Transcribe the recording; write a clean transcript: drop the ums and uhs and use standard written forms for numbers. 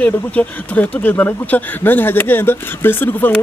Gutya tukajya tugendana gutya, nanjye nkajya ngenda, mbese ni ukuvuga ngo.